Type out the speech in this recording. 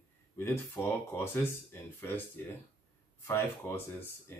We did 4 courses in first year, 5 courses in